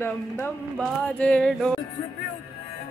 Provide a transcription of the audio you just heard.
डम डम बाजे।